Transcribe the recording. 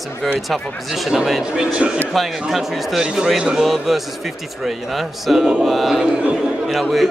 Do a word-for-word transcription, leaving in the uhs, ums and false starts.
Some very tough opposition. I mean, you're playing a country who's thirty-three in the world versus fifty-three, you know. So, um, you know, we.